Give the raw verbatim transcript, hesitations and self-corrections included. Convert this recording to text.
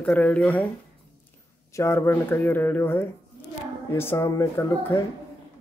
का रेडियो है, चार बैंड का ये रेडियो है। ये सामने का लुक है।